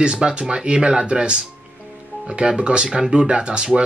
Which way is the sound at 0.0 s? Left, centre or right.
Right.